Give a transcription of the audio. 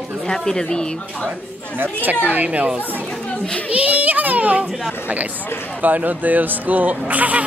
He's happy to leave. Check your emails. Hi guys. Final day of school.